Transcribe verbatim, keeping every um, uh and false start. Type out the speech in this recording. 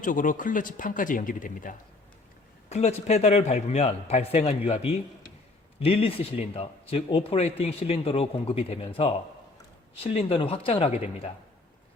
쪽으로 클러치 판까지 연결이 됩니다. 클러치 페달을 밟으면 발생한 유압이 release 실린더, 즉 operating 실린더로 공급이 되면서 실린더는 확장을 하게 됩니다.